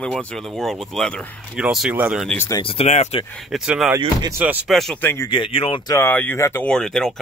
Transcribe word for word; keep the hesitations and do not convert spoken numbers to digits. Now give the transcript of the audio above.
Only ones in the world with leather. You don't see leather in these things. It's an after. It's an uh, you. It's a special thing you get. You don't. Uh, you have to order it. They don't come.